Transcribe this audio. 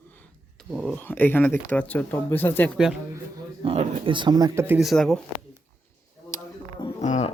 তো এইখানে দেখতে পাচ্ছ টপ বেস আছে এক পেয়ার, আর এর সামনে একটা 30 দেখো। আর।